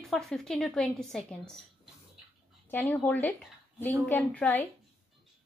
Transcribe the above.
For 15 to 20 seconds. Can you hold it? Blink and try.